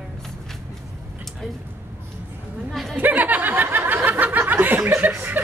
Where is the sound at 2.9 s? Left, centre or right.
Right.